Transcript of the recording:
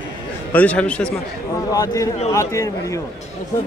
هذه شحال واش تسمع؟ عاطين مليون.